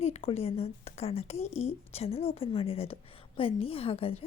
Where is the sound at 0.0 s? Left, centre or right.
Left.